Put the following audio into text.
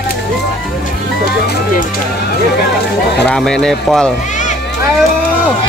Ramene pol.